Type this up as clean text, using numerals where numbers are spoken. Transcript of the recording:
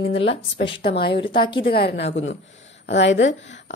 നിന്നുള്ള സ്പഷ്ടമായ ഒരു താക്കീതുകാരനാകുന്നു. അതായത്